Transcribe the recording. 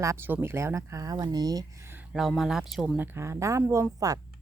รับชมอีกแล้วนะคะ วันนี้เรามารับชมนะคะ ด้ามรวมฝัก